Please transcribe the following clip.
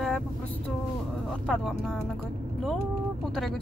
Po prostu odpadłam na no, półtorej godziny.